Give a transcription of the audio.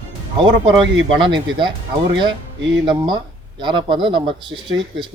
ಅವರ ಪರವಾಗಿ ಈ ಬಣ ನಿಂತಿದೆ. ಅವ್ರಿಗೆ ಈ ನಮ್ಮ ಯಾರಪ್ಪ ಅಂದರೆ ನಮ್ಮ ಶ್ರೀ ಕೃಷ್ಣ.